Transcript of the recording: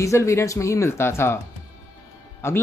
Diesel variants में ही मिलता था। अगला।